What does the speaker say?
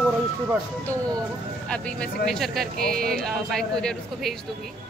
तो अभी मैं सिग्नेचर करके बाय कुरियर उसको भेज दूँगी।